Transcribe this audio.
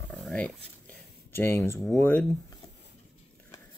All right. James Wood.